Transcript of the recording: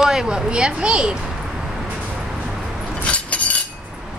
What we have made.